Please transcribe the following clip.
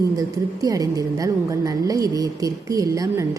நீங்கள் திருப்தி அடைந்திருந்தால் உங்கள் நல்ல இதயத்திற்கு எல்லாம் நன்றாக.